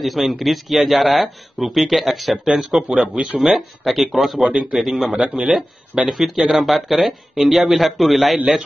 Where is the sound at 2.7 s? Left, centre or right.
Centre.